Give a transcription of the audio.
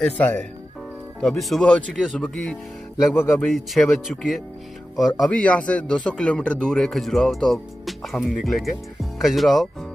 ऐसा है। तो अभी सुबह हो चुकी है, सुबह की लगभग अभी 6 बज चुकी है और अभी यहाँ से 200 किलोमीटर दूर है खजुराहो। तो हम निकलेंगे खजुराहो।